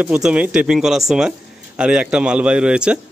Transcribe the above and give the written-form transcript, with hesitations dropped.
প্রথমেই টেপিং করার সময়। আর এই একটা মালবাহী রয়েছে।